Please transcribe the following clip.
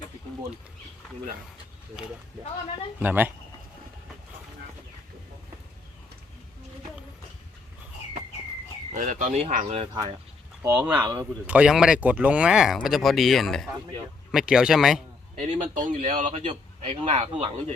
ปิดข้างบนนี่ไม่ได้เดี๋ยว ได้ไหม เออแต่ตอนนี้ห่างเลยไทยอ่ะพอข้างหน้ามันพูดถึง เขายังไม่ได้กดลงนะก็จะพอดีอ่ะเนี่ย ไม่เกี่ยว ไม่เกี่ยวใช่ไหม ไอ้นี่มันตรงอยู่แล้วเราก็ยบไอ้ข้างหน้าข้างหลังเฉย